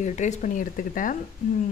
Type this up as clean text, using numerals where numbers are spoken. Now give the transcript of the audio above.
Trace பண்ணி எடுத்துக்கிட்டேன்.